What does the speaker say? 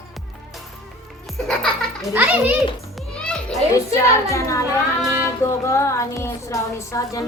हे चार जण आले, आम्ही दोघं आणि श्रावणी सात जण.